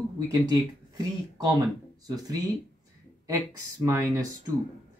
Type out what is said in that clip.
We can take 3 common. So 3x minus 2.